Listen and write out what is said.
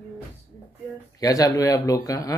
क्या चालू है आप लोग का?